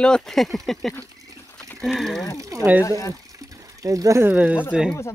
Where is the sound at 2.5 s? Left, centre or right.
Right.